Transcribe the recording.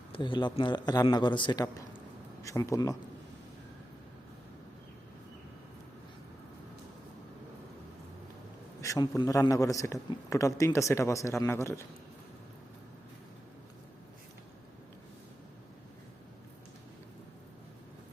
তো এই হলো আপনার রান্নাঘরের সেট আপ সম্পূর্ণ। সম্পূর্ণ রান্নাঘরের set up, total তিনটা সেট আপ আছে রান্নাঘরের।